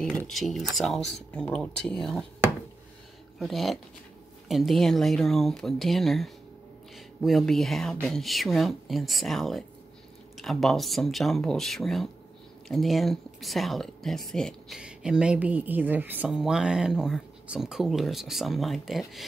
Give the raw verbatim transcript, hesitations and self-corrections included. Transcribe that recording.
The cheese sauce and rotel for that. And then later on for dinner, we'll be having shrimp and salad. I bought some jumbo shrimp and then salad. That's it. And maybe either some wine or some coolers or something like that.